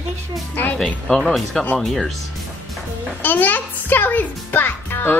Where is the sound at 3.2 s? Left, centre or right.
Left.